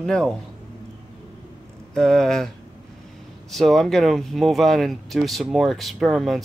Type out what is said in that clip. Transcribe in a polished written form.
Know. So I'm going to move on and do some more experiments.